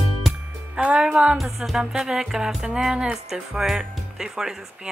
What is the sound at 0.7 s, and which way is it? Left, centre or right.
Speech, right.